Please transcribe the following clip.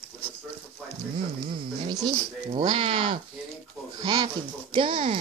Let me see. Wow, half is done.